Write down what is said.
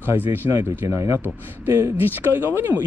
改善しないといけないなと。で、自治会側にも。